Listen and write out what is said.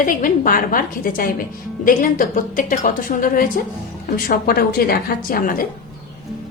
দেখবেন বারবার খেতে চাইবে। দেখলেন তো প্রত্যেকটা কত সুন্দর হয়েছে। আমি সব কটা উঠিয়ে দেখাচ্ছি আপনাদের।